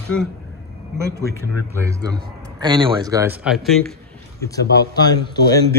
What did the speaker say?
But we can replace them. Anyways, guys, I think it's about time to end.